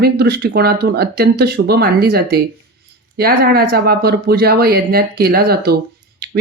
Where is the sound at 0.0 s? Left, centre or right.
Right.